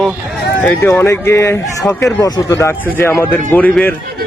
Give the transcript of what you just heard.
এটা অনেকে শখের বশত ডাকছে যে আমাদের গরিবের।